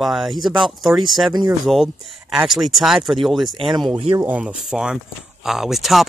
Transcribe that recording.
He's about 37 years old, actually tied for the oldest animal here on the farm with Top.